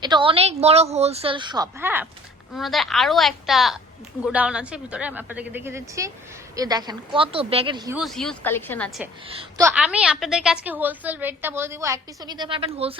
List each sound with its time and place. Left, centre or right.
0.0 s a woman's voice: centre
9.3 s a woman's voice: centre